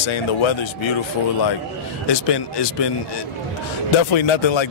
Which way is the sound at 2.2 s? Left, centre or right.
Left.